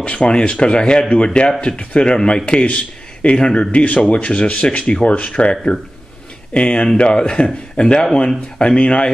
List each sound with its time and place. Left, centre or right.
0.0 s speech: left